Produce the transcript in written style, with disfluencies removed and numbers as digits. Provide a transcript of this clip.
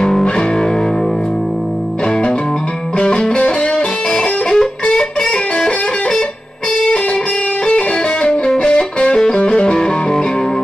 (no speech)